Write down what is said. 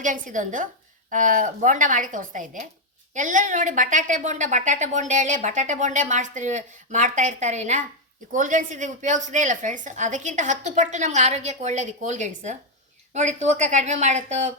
ಗೆಣಸಿದೊಂದು ಬೋಂಡ ಮಾಡಿ ತೋರಿಸ್ತಾ ಇದ್ದೆ. ಎಲ್ಲರೂ ನೋಡಿ ಬಟಾಟೆ ಬೋಂಡ, ಬಟಾಟೆ ಬೋಂಡ ಹೇಳಿ ಬಟಾಟೆ ಬೋಂಡೆ ಮಾಡ್ತಾ ಇರ್ತಾರೆ. ಈ ಕೋಲ್ಗೆಣಸಿದು ಉಪಯೋಗಿಸೋದೇ ಇಲ್ಲ ಫ್ರೆಂಡ್ಸ್. ಅದಕ್ಕಿಂತ 10 ಪಟ್ಟು ನಮ್ಗೆ ಆರೋಗ್ಯಕ್ಕೆ ಒಳ್ಳೇದು ಈ ಕೋಲ್ಗೆಣಸು. ನೋಡಿ, ತೂಕ ಕಡಿಮೆ ಮಾಡುತ್ತೆ.